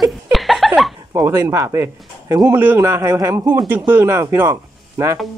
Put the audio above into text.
บอกว่าเส้นภาพเลยให้หูมันเรื่องนะให้หูมันจึงปึ้งนะพี่น้องนะ